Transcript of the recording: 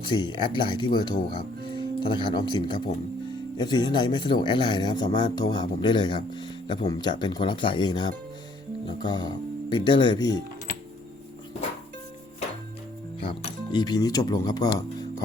4 add ไลน์ที่เบอร์โทรครับ ธนาคารออมสินครับผม FC ท่านใดไม่สะดวก add ไลน์นะครับ สามารถโทรหาผมได้เลยครับ แล้วผมจะเป็นคนรับสายเองนะครับ แล้วก็ปิดได้เลยพี่ ครับ EP นี้จบลงครับก็ขอ